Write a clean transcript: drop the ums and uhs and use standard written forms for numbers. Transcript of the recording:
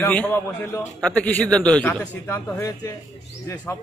সভা বসেলো, তাতে কি সিদ্ধান্ত হয়েছিল? তাতে সিদ্ধান্ত হয়েছে যে সব।